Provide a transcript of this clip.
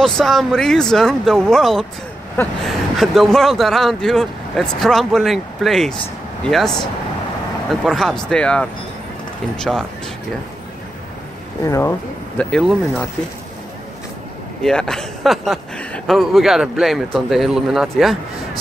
For some reason, the world, the world around you, it's crumbling place. Yes? And perhaps they are in charge, yeah? You know, the Illuminati. Yeah. We gotta blame it on the Illuminati, yeah?